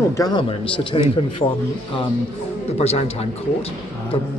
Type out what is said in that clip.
Garments are taken from the Byzantine court, the